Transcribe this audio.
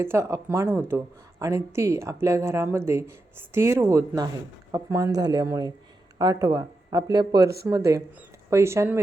अपमान होतो आणि ती आपल्या घरामध्ये स्थिर होत नाही अपमान झाल्यामुळे. आठवा, आपल्या पर्समध्ये पैशांमध्ये.